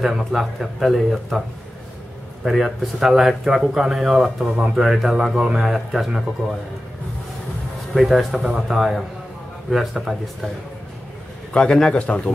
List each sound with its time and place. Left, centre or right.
0.0 s speech: centre
2.4 s speech: centre
7.9 s speech: centre
11.5 s a man's voice: centre